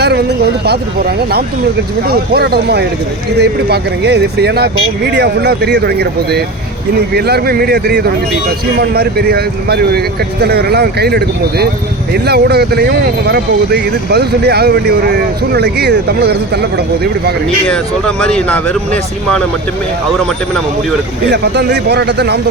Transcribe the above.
எல்லாரும் வந்து இங்கே வந்து பார்த்துட்டு போகிறாங்க. நாம் தமிழர் கட்சி மட்டும் ஒரு போராட்டமாக எடுக்குது. இதை எப்படி பார்க்குறீங்க? இது எப்படி? ஏன்னா இப்போ மீடியா ஃபுல்லாக தெரிய தொடங்கிற போது, இன்னைக்கு எல்லாருக்குமே மீடியா தெரிய தொடங்கிட்டு, இப்போ சீமான் மாதிரி பெரிய இந்த மாதிரி ஒரு கட்சி தலைவரெல்லாம் கையில் எடுக்கும்போது எல்லா ஊடகத்திலையும் வரப்போகுது. இதுக்கு பதில் சொல்லி ஆக வேண்டிய ஒரு சூழ்நிலைக்கு தமிழக அரசு தள்ளப்பட போகுது. எப்படி பார்க்குறீங்க? நீங்கள் சொல்கிற மாதிரி நான் வெறுமனே சீமானை மட்டுமே, அவரை மட்டுமே நம்ம முடிவெடுக்க முடியாது. இல்லை, 10ஆம் தேதி போராட்டத்தை நாம்.